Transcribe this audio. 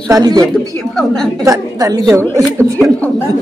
ताली दो, ताली दो।